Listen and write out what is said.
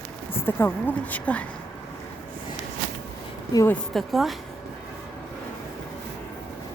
Ось така вуличка. І ось така.